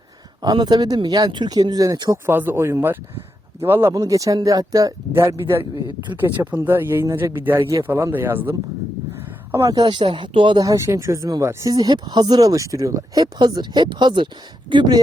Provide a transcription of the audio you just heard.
Anlatabildim mi? Yani Türkiye'nin üzerine çok fazla oyun var. Valla bunu geçen de hatta Türkiye çapında yayınlanacak bir dergiye falan da yazdım. Ama arkadaşlar doğada her şeyin çözümü var. Sizi hep hazır alıştırıyorlar. Hep hazır, hep hazır. Gübreye